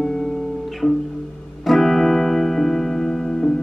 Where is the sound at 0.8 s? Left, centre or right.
Centre.